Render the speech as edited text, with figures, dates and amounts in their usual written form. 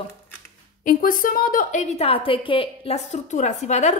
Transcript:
In questo modo evitate che la struttura si vada a